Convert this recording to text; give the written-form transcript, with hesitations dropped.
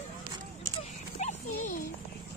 Sì.